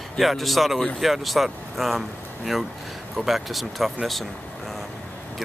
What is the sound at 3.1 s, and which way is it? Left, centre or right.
Speech, centre.